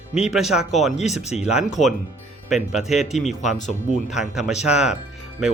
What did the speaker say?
มีประชากร 24 ล้านคน เป็นประเทศที่มีความสมบูรณ์ทางธรรมชาติ ไม่